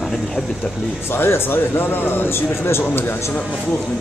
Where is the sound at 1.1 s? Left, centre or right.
Left.